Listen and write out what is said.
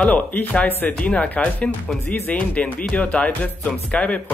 Hallo, ich heiße Dina Kalfin und Sie sehen den Video-Digest zum Skyway.